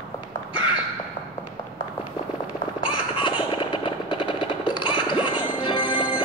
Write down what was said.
(no speech)